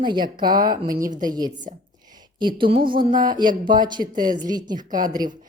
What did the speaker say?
Яка мені вдається. І тому вона, як бачите з літніх кадрів,